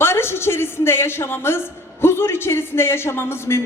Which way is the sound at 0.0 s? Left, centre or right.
Left.